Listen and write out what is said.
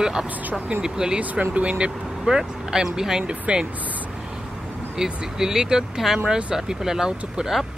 Obstructing the police from doing their work. I'm behind the fence. It's illegal cameras that people are allowed to put up.